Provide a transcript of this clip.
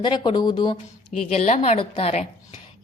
ಕೊಡುವುದು, ಹೀಗೆಲ್ಲ ಮಾಡುತ್ತಾರೆ.